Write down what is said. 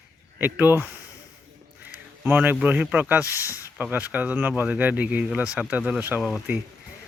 একটু মনে বহিঃপ্রকাশ প্রকাশ করার জন্য বদরঘাট ডিগ্রি কলেজ ছাত্র দলের সভাপতি।